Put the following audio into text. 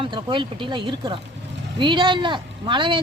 கோயில்பட்டியில் இருக்கிறோம். வீடே இல்லை. மழை.